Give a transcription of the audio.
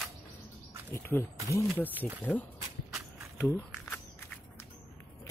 It will bring the signal to.